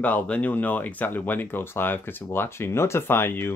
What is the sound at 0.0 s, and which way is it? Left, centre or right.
Speech, left.